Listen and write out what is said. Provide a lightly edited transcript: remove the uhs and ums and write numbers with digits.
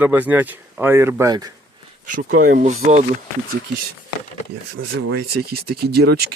Треба зняти airbag. Шукаємо ззаду, тут якісь, як це називається, якісь такі дірочки.